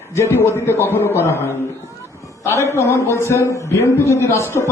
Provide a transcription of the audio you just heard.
যেটি অতীতে কখনো করা হয়নি। তারেক রহমান বলছেন, বিএনপি যদি রাষ্ট্র